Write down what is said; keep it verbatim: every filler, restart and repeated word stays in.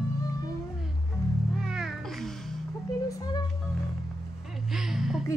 코끼리 사랑해. 코끼리.